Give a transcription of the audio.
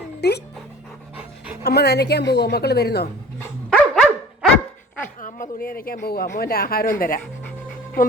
അമ്മ നനയ്ക്കാൻ പോവുക, മക്കൾ വരുന്നോ? അമ്മ തുണി നനയ്ക്കാൻ പോവുക. മോന്റെ ആഹാരവും തരാം.